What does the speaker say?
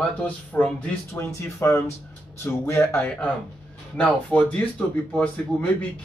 Tomatoes from these 20 farms to where I am. Now, for this to be possible, maybe.